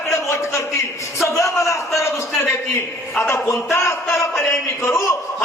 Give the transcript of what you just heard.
बोट करतील, सगळं मला असताना दृष्टी देतील. आता कोणता असताना पर्याय मी करू?